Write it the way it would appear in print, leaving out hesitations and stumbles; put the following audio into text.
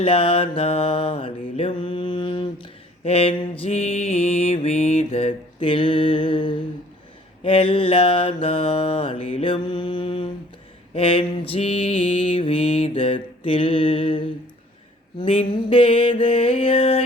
എല്ലാ നാളിലും എൻ ജീവിതത്തിൽ, എല്ലാ നാളിലും എൻ ജീവിതത്തിൽ നിന്റെ ദയ.